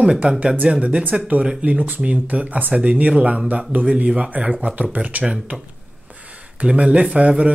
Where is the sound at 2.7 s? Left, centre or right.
Right.